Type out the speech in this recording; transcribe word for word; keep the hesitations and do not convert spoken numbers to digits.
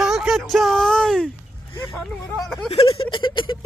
กระจาย พี่พันหัวเราะเลย